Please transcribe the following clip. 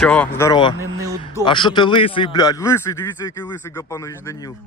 Чого? Здорово. Неудобно. А що ти лисий, блядь? Лисий, дивіться, який лисий Гапанович Даніл.